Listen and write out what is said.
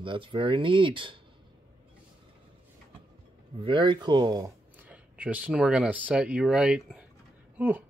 That's very neat. Very cool. Tristan, we're going to set you right. Ooh.